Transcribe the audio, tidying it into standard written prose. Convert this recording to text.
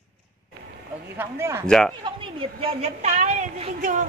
Ở Nghi Phong thế à? Dạ. Nghi Phong thì biết dân ta thì bình thường.